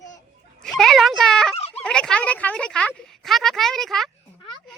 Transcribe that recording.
এ লঙ্কা, এবারে খা, এবারে খা, এবারে খা, খা খা খা, এবারে খা।